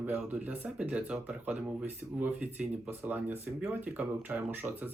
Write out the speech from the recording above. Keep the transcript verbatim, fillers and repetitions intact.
Вигоду для себе. Для цього переходимо в офіційні посилання Симбіотіка, вивчаємо, що це.